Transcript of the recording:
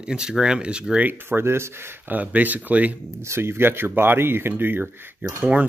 Instagram is great for this. Basically, so you've got your body, you can do your horns.